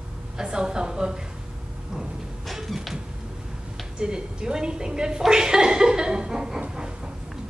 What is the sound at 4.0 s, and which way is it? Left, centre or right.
A woman's voice, centre.